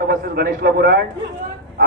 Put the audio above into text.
Versus Ganesh club Uran.